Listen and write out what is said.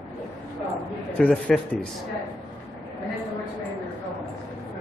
Through the 50s. I didn't know which way we were going.